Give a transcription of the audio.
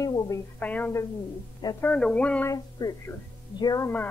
Will be found of you. Now turn to one last scripture, Jeremiah.